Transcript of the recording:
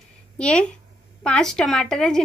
ये 5 टमाटर हैं।